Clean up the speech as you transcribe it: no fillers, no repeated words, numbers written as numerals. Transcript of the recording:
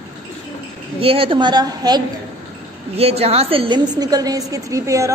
ये है तुम्हारा हेड, ये जहां से लिम्स निकल रहे हैं इसके 3 पेयर।